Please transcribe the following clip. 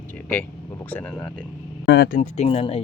Okay, bubuksan na natin. Una natin titingnan ay